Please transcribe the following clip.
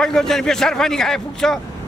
चाहिँ बेसार पानी खाए पुग्छ।